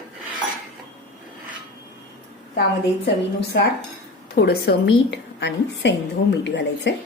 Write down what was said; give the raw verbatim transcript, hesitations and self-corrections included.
त्यामध्ये चवीनुसार थोडंसं मीठ आणि सैंधव मीठ घालायचंय.